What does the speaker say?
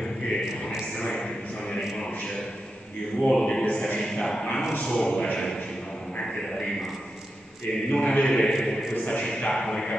Perché onestamente bisogna riconoscere il ruolo di questa città, ma non solo da 150 anni, anche da prima, e non avere questa città come